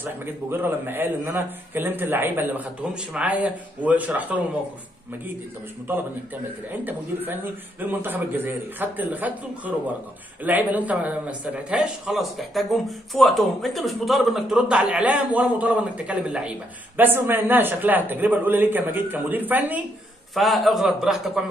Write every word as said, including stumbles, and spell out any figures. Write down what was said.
تصريح مجيد بوقرة لما قال ان أنا كلمت اللعيبة اللي ما خدتهمش معايا وشرحت لهم الموقف. مجيد انت مش مطالب انك تعمل كده، انت مدير فني للمنتخب الجزائري، خدت اللي خدته خير وبركة، اللعيبة اللي انت ما استدعيتهاش خلاص تحتاجهم في وقتهم، انت مش مطالب انك ترد على الاعلام ولا مطالب انك تكلم اللعيبة، بس بما انها شكلها التجربة الأولى ليك يا مجيد كمدير فني فاغلط براحتك واعمل.